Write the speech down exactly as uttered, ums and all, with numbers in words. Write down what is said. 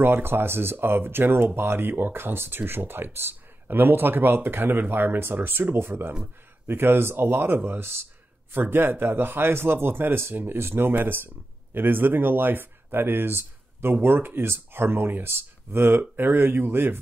Broad classes of general body or constitutional types. And then we'll talk about the kind of environments that are suitable for them, because a lot of us forget that the highest level of medicine is no medicine. It is living a life that is, the work is harmonious. The area you live,